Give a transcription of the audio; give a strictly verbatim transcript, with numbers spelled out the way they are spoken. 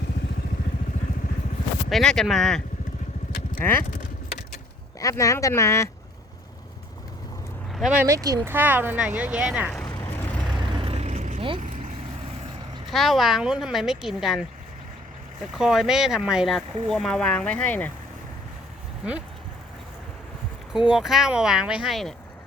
ไปหน้ากันมา ฮะ ไปอาบน้ำกันมา แล้วทำไมไม่กินข้าวนั่นน่ะเยอะแยะน่ะ หืม ข้าววางนู้นทำไมไม่กินกัน จะคอยแม่ทำไมล่ะครูเอามาวางไว้ให้น่ะ หืม ครูเอาข้าวมาวางไว้ให้น่ะ